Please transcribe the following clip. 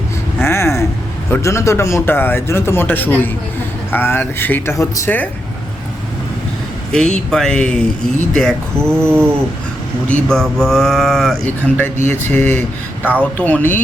হ্যাঁ, ওর জন্য তো ওটা মোটা, এর জন্য তো মোটা সুই। আর সেইটা হচ্ছে এই পায়ে, এই দেখো, উরি বাবা, এখানটায় দিয়েছে, তাও তো অনেক।